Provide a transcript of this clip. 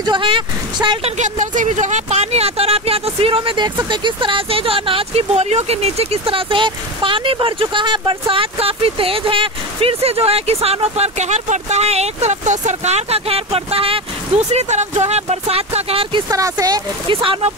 जो है शेल्टर के अंदर से भी जो है पानी आता है और आप यहाँ तस्वीरों में देख सकते हैं किस तरह से जो अनाज की बोरियों के नीचे किस तरह से पानी भर चुका है। बरसात काफी तेज है, फिर से जो है किसानों पर कहर पड़ता है। एक तरफ तो सरकार का कहर पड़ता है, दूसरी तरफ जो है बरसात का कहर किस तरह से किसानों।